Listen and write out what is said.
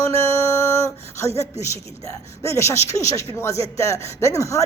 Hayret bir şekilde böyle şaşkın şaşkın vaziyette benim.